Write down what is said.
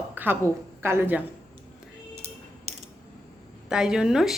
খাবো কালো জাম, তাই জন্য।